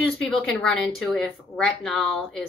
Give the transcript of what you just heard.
Issues people can run into if retinol is